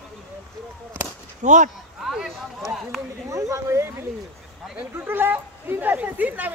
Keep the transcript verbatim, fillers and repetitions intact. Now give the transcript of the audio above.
Shot.